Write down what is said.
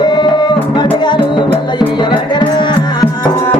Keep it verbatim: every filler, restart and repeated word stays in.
పండుగలు మల్ల ఇయ్యబట్టరా.